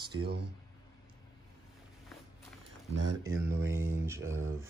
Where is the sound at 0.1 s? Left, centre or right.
Right.